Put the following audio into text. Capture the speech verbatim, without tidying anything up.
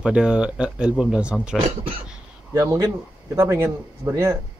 Pada album dan soundtrack. Ya mungkin kita pengen sebenarnya.